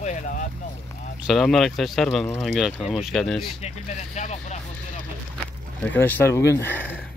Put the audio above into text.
Selamlar arkadaşlar, ben Orhan Güler, kanalıma hoş geldiniz. Arkadaşlar bugün